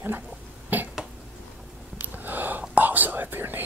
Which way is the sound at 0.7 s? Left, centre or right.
Right.